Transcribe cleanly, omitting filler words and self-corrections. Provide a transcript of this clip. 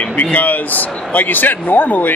Because, like you said, normally